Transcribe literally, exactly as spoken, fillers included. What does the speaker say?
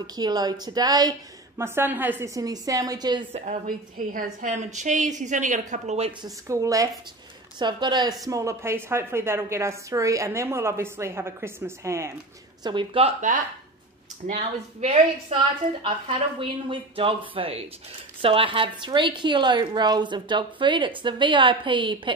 A kilo today. My son has this in his sandwiches. Uh, we, he has ham and cheese. He's only got a couple of weeks of school left. So I've got a smaller piece. Hopefully that'll get us through. And then we'll obviously have a Christmas ham. So we've got that. Now I was very excited. I've had a win with dog food. So I have three kilo rolls of dog food. It's the V I P pet